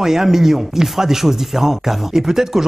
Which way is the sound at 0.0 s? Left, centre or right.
Centre.